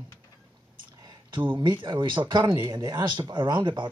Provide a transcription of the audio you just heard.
To meet with Al-Qarni, and they asked around about.